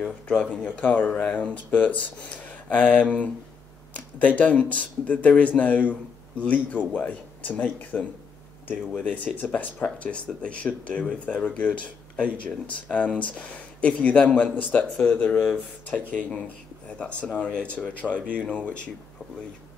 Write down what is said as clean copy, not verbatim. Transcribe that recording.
You're driving your car around, but they don't. There is no legal way to make them deal with it. It's a best practice that they should do if they're a good agent. And if you then went the step further of taking that scenario to a tribunal, which you probably